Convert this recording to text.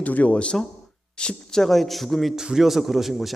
두려워서, 십자가의 죽음이 두려워서 그러신 것이